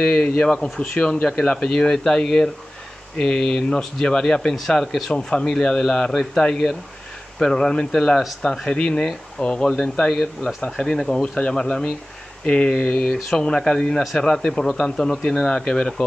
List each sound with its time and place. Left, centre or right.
0.0 s speech: left